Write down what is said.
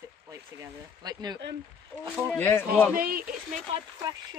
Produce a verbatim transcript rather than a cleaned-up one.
Like together. Like no. Um, I thought it's Yeah, well- made, it's made by pressure.